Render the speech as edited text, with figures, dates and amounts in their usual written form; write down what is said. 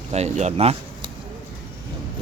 ใส่หย่อนนะ